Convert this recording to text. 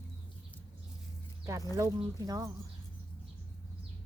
กันลมพี่น้อง